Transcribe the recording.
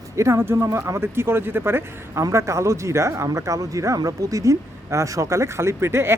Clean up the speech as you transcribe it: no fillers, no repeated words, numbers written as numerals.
এটা আনার জন্য আমাদের কি করা যেতে পারে? আমরা কালো জিরা আমরা প্রতিদিন সকালে খালি পেটে।